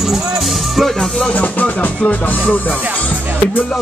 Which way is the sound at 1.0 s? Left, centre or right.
Left.